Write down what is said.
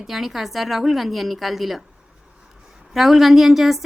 आणि खासदार राहुल गांधी यांनी काल दिलं. राहुल गांधी यांच्या हस्ते.